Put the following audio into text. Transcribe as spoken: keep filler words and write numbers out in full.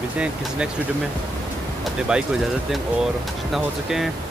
मिलते हैं किसी नेक्स्ट वीडियो में। अपने भाई को इजाज़त दें और जितना हो सके।